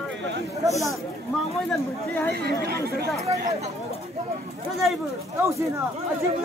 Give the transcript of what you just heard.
Sabla, mangmoi lan bu, che hai, ni mang sai da. Sanai bu, tau sina, ajim.